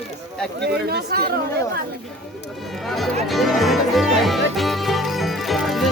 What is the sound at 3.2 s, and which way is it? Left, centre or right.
Music, centre.